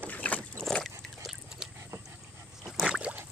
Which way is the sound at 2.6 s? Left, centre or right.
Centre.